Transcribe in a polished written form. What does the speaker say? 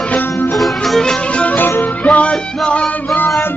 Kaşlar.